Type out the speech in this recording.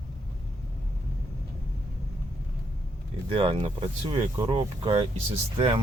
Ідеально працює коробка і система.